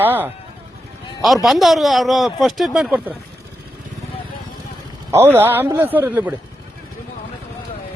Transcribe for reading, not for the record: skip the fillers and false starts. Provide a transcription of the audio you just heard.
ಅವ್ರು ಬಂದು ಅವರು ಫಸ್ಟ್ ಟ್ರೀಟ್ಮೆಂಟ್ ಕೊಡ್ತಾರೆ. ಹೌದಾ? ಆಂಬುಲೆನ್ಸ್ ಅವ್ರು ಇರ್ಲಿ ಬಿಡಿ.